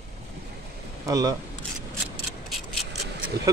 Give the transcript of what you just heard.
هلا.